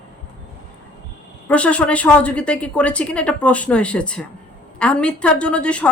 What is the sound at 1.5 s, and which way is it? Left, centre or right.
A woman's voice, centre.